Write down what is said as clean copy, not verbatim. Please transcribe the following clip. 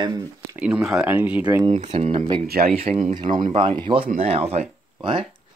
You normally have energy drinks and big jelly things you normally buy. He wasn't there. I was like, what?